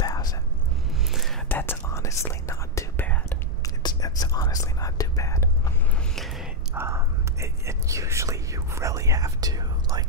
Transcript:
Pass it. That's honestly not too bad. It's honestly not too bad. Usually you really have to like.